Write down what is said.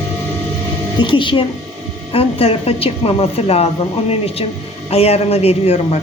Dikişim ön tarafa çıkmaması lazım. Onun için ayarımı veriyorum bak.